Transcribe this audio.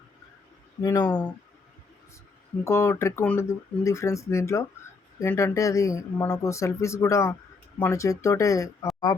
నేను ఇంకో ట్రిక్ ఉంది ఫ్రెండ్స్ దీంట్లో. ఏంటంటే అది మనకు సెల్ఫీస్ కూడా మన చేతితోటే.